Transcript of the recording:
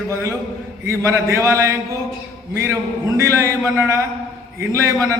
బదులు ఈ మన దేవాలయంకు మీరు హుండీలో ఏమన్నాడా, ఇంట్లో ఏమన్నా.